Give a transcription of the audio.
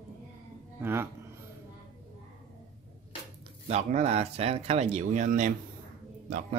Đó. Đọt nó là sẽ khá là dịu nha anh em. Đọt nó.